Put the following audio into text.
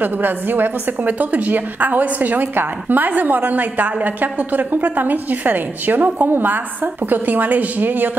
Do Brasil é você comer todo dia arroz, feijão e carne. Mas eu morando na Itália, aqui a cultura é completamente diferente. Eu não como massa porque eu tenho alergia e eu